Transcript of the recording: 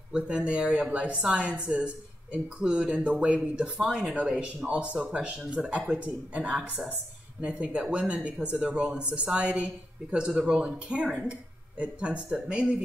within the area of life sciences include in the way we define innovation also questions of equity and access. And I think that women, because of their role in society, because of their role in caring, it tends to mainly be